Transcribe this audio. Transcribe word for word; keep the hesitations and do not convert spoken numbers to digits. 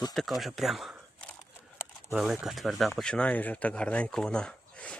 Тут така вже прям велика, тверда, починає вже так гарненько вона.